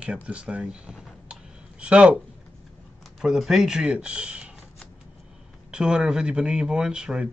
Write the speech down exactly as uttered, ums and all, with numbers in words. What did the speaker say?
Kept this thing. So, for the Patriots, two hundred fifty Panini points right